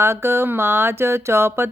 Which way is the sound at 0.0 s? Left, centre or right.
Right.